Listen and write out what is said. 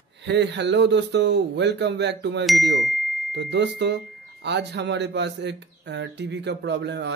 हे hello दोस्तों, welcome back to my video. तो दोस्तों आज हमारे पास एक टीवी का प्रॉब्लम।